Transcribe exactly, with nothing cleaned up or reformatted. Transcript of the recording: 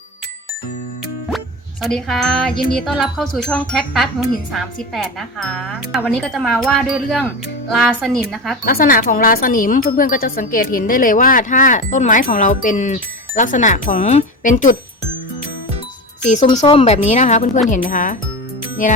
สวัสดีค่ะ ยินดีต้อนรับเข้าสู่ช่องแคคตัสหัวหิน สามสิบแปด นะคะ วันนี้ก็จะมาว่าด้วยเรื่องราสนิมนะคะ ลักษณะของราสนิมเพื่อนๆก็จะสังเกตเห็นได้เลยว่าถ้าต้นไม้ของเราเป็นลักษณะของเป็นจุด สีส้มๆแบบนี้นะคะ เพื่อนๆเห็นไหมคะ